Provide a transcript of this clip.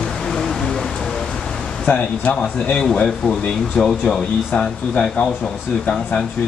在影桥码是 A5F09913，住在高雄市冈山区。